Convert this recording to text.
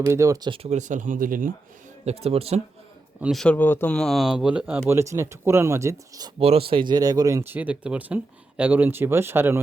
দেওয়ার চেষ্টা করেছে আলহামদুলিল্লাহ। দেখতে পাচ্ছেন উনি সর্বপ্রথম বলেছেন একটা কোরআন মাজিদ বড় সাইজের 11 ইঞ্চি, দেখতে পাচ্ছেন 11 ইঞ্চি বা 9.5।